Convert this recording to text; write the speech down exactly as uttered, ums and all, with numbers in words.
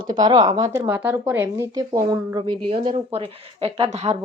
পারো, আমাদের মাথার উপর এমনিতে পনেরো মিলিয়নের উপরে একটা ধার।